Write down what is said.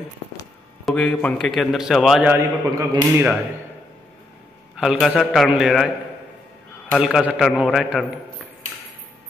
पंखे के अंदर से आवाज़ आ रही है पर पंखा घूम नहीं रहा है, हल्का सा टर्न ले रहा है, हल्का सा टर्न हो रहा है, टर्न।